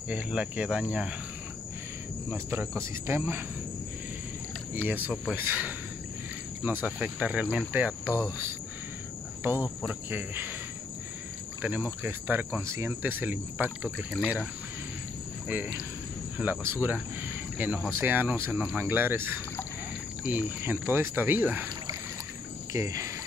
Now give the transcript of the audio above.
Es la que daña nuestro ecosistema y eso pues nos afecta realmente a todos, porque tenemos que estar conscientes el impacto que genera la basura en los océanos, en los manglares y en toda esta vida que